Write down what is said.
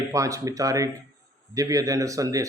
5મી તારીખ, દિવ્ય દૈનિક સંદેશ.